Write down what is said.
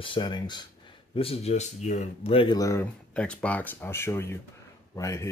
Settings. This is just your regular Xbox. I'll show you right here.